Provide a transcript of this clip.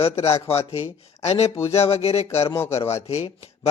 વ્રત રાખવાથી અને પૂજા વગેરે કર્મો કરવાથી.